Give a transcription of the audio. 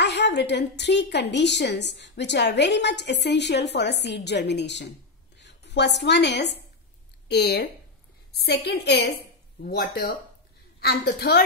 I have written three conditions which are very much essential for a seed germination. First one is air, second is water, and the third